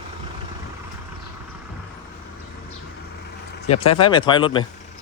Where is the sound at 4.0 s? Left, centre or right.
Centre.